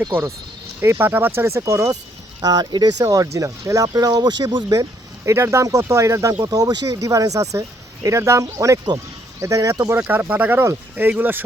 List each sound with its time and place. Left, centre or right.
0.8 s speech: right
2.4 s speech: right
3.8 s speech: right
6.4 s speech: right
9.9 s speech: right